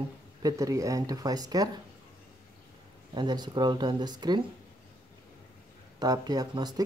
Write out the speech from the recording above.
Battery and device care, and then scroll down the screen, tap diagnostic.